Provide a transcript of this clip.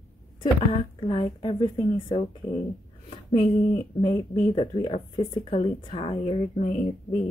To act like everything is okay. May it be that we are physically tired, may it be